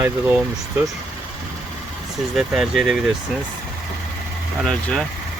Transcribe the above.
Faydalı olmuştur. Siz de tercih edebilirsiniz. Aracı.